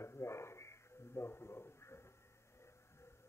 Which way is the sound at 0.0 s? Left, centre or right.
Left.